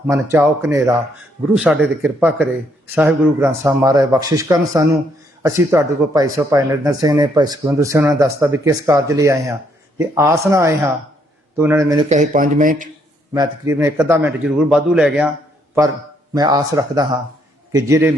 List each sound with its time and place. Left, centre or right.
0.1 s a man's voice: centre
12.0 s speech: right
13.3 s a man's voice: centre
16.3 s a man's voice: centre